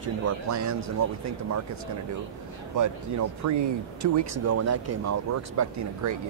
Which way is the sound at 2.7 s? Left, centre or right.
Right.